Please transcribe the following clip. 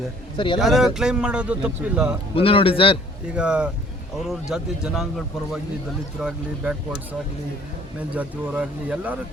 Sir, ಎಲ್ಲ ಯಾರ್ಯಾರು claim ಮಾಡೋದು ತಪ್ಪಿಲ್ಲ. ಮುಂದೆ ನೋಡಿ ಸರ್. ಈಗ ಅವ್ರವ್ರ ಜಾತಿ ಜನಾಂಗಗಳ ಪರವಾಗಿ ದಲಿತರಾಗಲಿ, ಬ್ಯಾಕ್ವರ್ಡ್ಸ್ ಆಗಲಿ, ಮೇಲ್ಜಾತಿಯವರಾಗಲಿ ಎಲ್ಲರೂ.